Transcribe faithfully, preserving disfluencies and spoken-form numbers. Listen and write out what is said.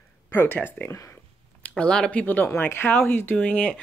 protesting. A lot of people don't like how he's doing it.